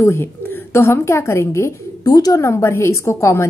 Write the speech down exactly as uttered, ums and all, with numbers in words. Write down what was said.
To है। तो हम क्या करेंगे, टू जो नंबर है इसको कॉमन।